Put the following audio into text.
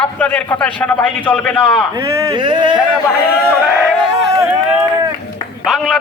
আপনাদের কথায় সেনাবাহিনী চলবে না, সেনাবাহিনী চলে। বাংলা।